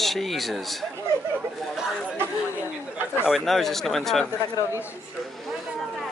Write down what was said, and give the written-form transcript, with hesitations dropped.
Jesus. Oh, it knows it's not meant to. Ty tak robisz?